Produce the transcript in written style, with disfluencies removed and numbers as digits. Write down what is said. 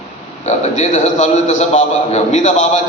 तर आता जे जसं चालू आहे तसं बाबा, मी तर बाबांच्या.